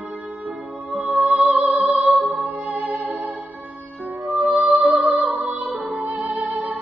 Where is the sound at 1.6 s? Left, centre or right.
Right.